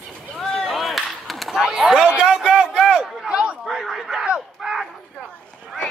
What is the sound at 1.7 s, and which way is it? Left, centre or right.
Speech, centre.